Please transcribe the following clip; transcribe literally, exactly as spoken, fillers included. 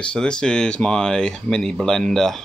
So this is my mini blender.